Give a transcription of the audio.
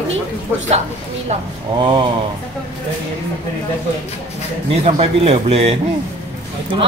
Ni rusak, hilang. Oh. Ni sampai bila boleh ni?